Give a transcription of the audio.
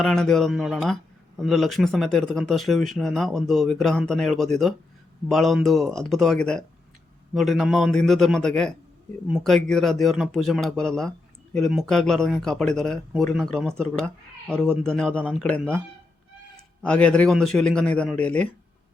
ನಾರಾಯಣ ದೇವರನ್ನು ನೋಡೋಣ. ಅಂದರೆ ಲಕ್ಷ್ಮೀ ಸಮೇತ ಇರತಕ್ಕಂಥ ಶ್ರೀ ವಿಷ್ಣುವಿನ ಒಂದು ವಿಗ್ರಹ ಅಂತಲೇ ಹೇಳ್ಬೋದು. ಇದು ಭಾಳ ಒಂದು ಅದ್ಭುತವಾಗಿದೆ ನೋಡ್ರಿ. ನಮ್ಮ ಒಂದು ಹಿಂದೂ ಧರ್ಮದಾಗೆ ಮುಖ ಇಗ್ಗಿದ್ರೆ ಆ ದೇವ್ರನ್ನ ಪೂಜೆ ಮಾಡೋಕೆ ಬರಲ್ಲ. ಇಲ್ಲಿ ಮುಖ ಆಗ್ಲಾರ್ದಂಗೆ ಕಾಪಾಡಿದ್ದಾರೆ ಊರಿನ ಗ್ರಾಮಸ್ಥರು ಕೂಡ. ಅವ್ರಿಗೊಂದು ಧನ್ಯವಾದ ನನ್ನ ಕಡೆಯಿಂದ. ಹಾಗೆ ಎದುರಿಗೆ ಒಂದು ಶಿವಲಿಂಗನೂ ಇದೆ ನೋಡಿ ಅಲ್ಲಿ.